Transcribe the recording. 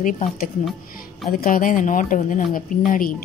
பார்த்துக்கணும். அதுக்காக தான் இந்த நாட்டை வந்து நாங்கள் பின்னாடி.